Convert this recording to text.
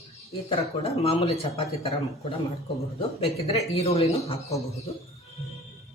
ಈ ಥರ ಕೂಡ ಮಾಮೂಲಿ ಚಪಾತಿ ಥರ ಕೂಡ ಮಾಡ್ಕೋಬಹುದು. ಬೇಕಿದ್ದರೆ ಈರುಳ್ಳಿನೂ ಹಾಕ್ಕೋಬಹುದು.